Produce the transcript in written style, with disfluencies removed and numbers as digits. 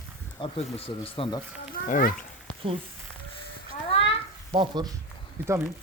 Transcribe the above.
Arpej beslerinin standart. Evet. Tuz, buffer, vitamin.